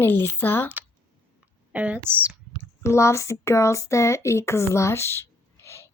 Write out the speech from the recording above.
Lisa. Evet. Loves Girls de iyi kızlar.